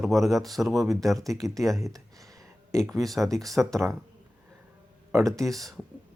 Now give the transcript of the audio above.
वर्गात सर्व विद्यार्थी किती आहेत? 21 अधिक 17, 38.